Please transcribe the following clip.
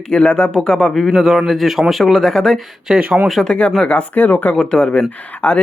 লেদা পোকা বা বিভিন্ন ধরনের যে সমস্যাগুলো দেখা দেয় সেই সমস্যা থেকে আপনার গাছকে রক্ষা করতে পারবেন। আর।